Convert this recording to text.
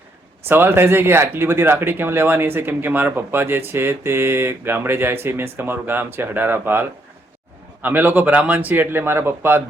સવાલ થાય છે કે આટલી બધી રાખડી કેમ લેવાની છે? કેમ કે મારા પપ્પા જે છે તે ગામડે જાય છે, મીન્સ કે મારું ગામ છે હડારા ભાલ. અમે લોકો બ્રાહ્મણ છીએ એટલે મારા પપ્પા.